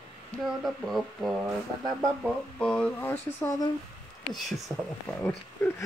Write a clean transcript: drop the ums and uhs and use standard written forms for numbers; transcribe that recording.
No, the boy, the boy. Oh, she saw the phone.